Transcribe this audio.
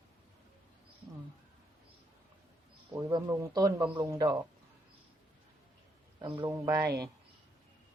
ปุ๋ยบำรุงต้นบำรุงดอก บำรุงใบ